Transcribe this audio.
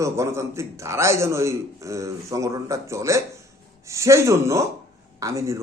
গণতান্ত্রিক ধারায় যেন এই সংগঠনটা চলে, সেই জন্য আমি নির্বাচন।